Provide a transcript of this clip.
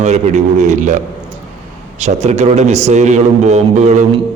അവരെ പിടികൂടുകയില്ല. ശത്രുക്കളുടെ മിസൈലുകളും ബോംബുകളും.